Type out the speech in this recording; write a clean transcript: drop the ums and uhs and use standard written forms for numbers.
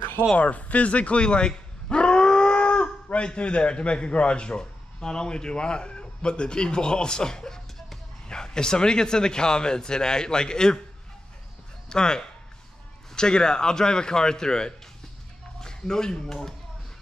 Car physically like right through there to make a garage door. Not only do I, but the people also. If somebody gets in the comments and I like if, all right, check it out. I'll drive a car through it. No, you won't.